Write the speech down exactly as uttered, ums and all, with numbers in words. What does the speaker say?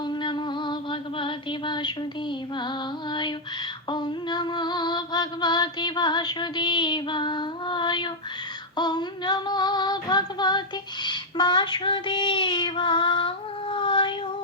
নমো ভগবতে বাসুদেবায়, ওম নমো ভগবতে বাসুদেবায়, ওম নমো ভগবতে বাসুদেবায়।